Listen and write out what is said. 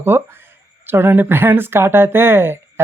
చూడండి ఫ్రెండ్స్, కాట అయితే.